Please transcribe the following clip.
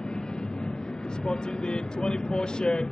Sporting the 24 shirt.